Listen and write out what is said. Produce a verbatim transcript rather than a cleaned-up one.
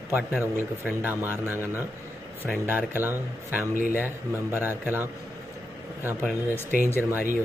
Partner உங்களுக்கு ஃப்ரெண்டாக மாறினாங்கன்னா, ஃப்ரெண்டாக இருக்கலாம், ஃபேமிலியில் மெம்பராக இருக்கலாம், அப்புறம் ஸ்ட்ரேஞ்சர் மாதிரி.